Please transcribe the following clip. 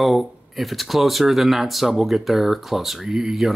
So if it's closer, then that sub will get there closer. You get what